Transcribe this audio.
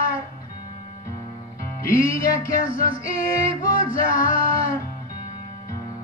Igyekezz az égbolt zár.